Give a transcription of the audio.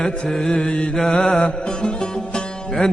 Eyle. Ben.